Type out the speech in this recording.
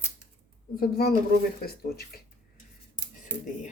За два лаврових листочки. Сюди.